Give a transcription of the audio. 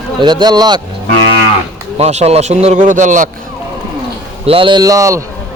এটা 1.5 লাখ। মাশাআল্লাহ, সুন্দর গরু 1.5 লাখ। লালে লাল।